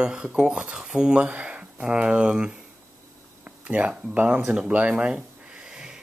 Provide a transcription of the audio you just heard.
Gekocht, gevonden. Ja, waanzinnig blij mee.